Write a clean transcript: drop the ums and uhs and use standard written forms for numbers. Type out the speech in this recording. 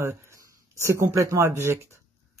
C'est complètement abject.